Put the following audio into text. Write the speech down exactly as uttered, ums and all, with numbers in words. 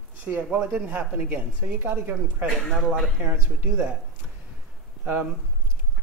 See, well, it didn't happen again. So you got to give them credit. Not a lot of parents would do that. Um,